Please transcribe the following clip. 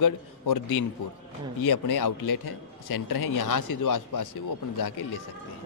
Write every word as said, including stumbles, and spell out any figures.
और दीनपुर, ये अपने आउटलेट हैं, सेंटर हैं। यहाँ से जो आसपास से वो अपने जाके ले सकते हैं।